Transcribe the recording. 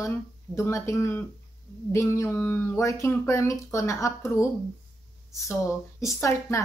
Dumating din yung working permit ko na approve. So, start na.